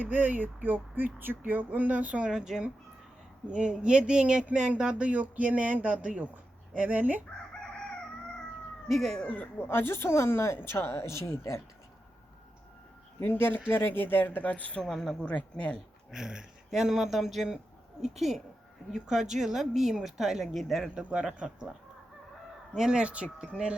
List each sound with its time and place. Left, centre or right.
0.0 s speech: right
2.3 s speech: centre; by 7.2 s right
8.9 s speech: centre
9.2 s speech: left
9.6 s speech: left
13.1 s speech: left
14.8 s speech: centre
15.2 s speech: left
16.1 s speech: centre
20.9 s speech: right
23.0 s speech: right